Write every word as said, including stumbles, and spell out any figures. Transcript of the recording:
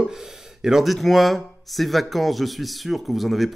Et alors dites-moi, ces vacances, je suis sûr que vous en avez